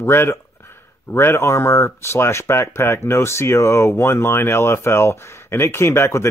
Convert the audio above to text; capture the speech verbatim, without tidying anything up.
Red, red armor slash backpack, no C O O, one line L F L, and it came back with a